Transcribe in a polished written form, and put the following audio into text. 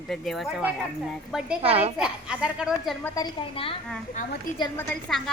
देवाचा वाडा विनायक. बर्थडे करायचं, आधार कार्डवर जन्मतारीख आहे ना? हा, मग ती जन्मतारीख सांगा.